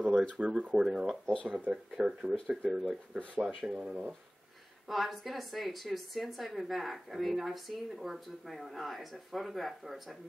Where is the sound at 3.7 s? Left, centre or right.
Right.